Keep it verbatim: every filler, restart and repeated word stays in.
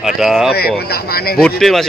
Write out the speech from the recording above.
Ada apa? Bude, Mas.